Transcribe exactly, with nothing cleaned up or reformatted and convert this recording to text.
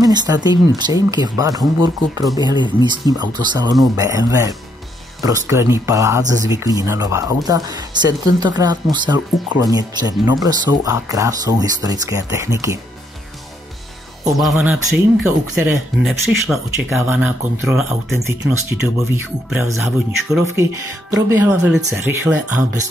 Administrativní přejímky v Bad Homburgu proběhly v místním autosalonu B M W. Prosklený palác zvyklý na nová auta se tentokrát musel uklonit před noblesou a krásou historické techniky. Obávaná přejímka, u které nepřišla očekávaná kontrola autentičnosti dobových úprav závodní Škodovky, proběhla velice rychle a bez